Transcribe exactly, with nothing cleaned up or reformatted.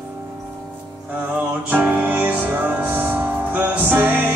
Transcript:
How Jesus the Savior.